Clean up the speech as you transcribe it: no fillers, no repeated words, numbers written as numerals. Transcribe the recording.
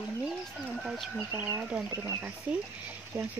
Ini sampai jumpa dan terima kasih yang